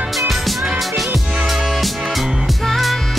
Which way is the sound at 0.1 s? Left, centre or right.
Centre.